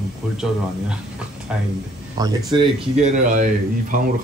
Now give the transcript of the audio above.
골절은 아니라니까 다행인데. 아, 예. 엑스레이 기계를 아예 이 방으로.